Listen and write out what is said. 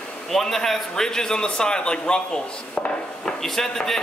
One that has ridges on the side like ruffles. You set the dish.